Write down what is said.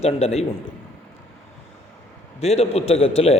தண்டனை உண்டு. வேத புத்தகத்தில்.